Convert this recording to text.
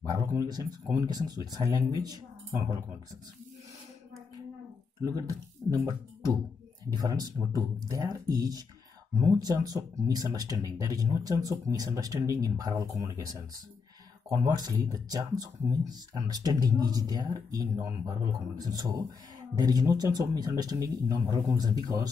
Verbal communications, communications with sign language, non-verbal communications. Look at the number 2, difference number 2. There is no chance of misunderstanding. There is no chance of misunderstanding in verbal communications. Conversely, the chance of misunderstanding is there in non-verbal communication. So there is no chance of misunderstanding in non-verbal communication because